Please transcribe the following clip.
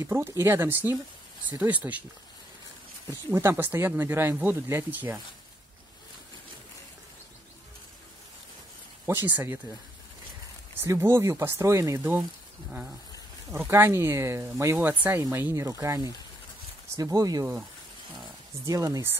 Пруд, и рядом с ним святой источник. Мы там постоянно набираем воду для питья. Очень советую. С любовью построенный дом, руками моего отца и моими руками, с любовью сделанный сад.